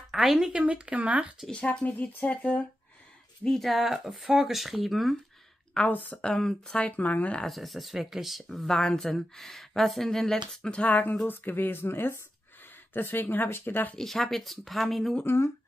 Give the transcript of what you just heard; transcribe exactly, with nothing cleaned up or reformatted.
Einige mitgemacht. Ich habe mir die Zettel wieder vorgeschrieben aus ähm, Zeitmangel. Also es ist wirklich Wahnsinn, was in den letzten Tagen los gewesen ist. Deswegen habe ich gedacht, ich habe jetzt ein paar Minuten.